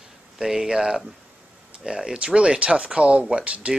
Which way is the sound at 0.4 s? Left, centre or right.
Centre.